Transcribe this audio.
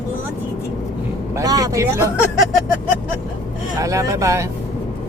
ร้อนจริง ไป บ้าไปแล้ว ไปแล้วบ๊ายบาย.